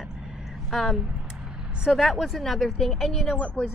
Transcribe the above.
So that was another thing. And you know what, boys